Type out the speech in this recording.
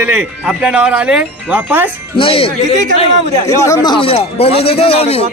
आपल्या नावावर आले वापस नाही. किती कमी मागू द्या. किती कमी मागू द्या, बैल देतो आम्ही.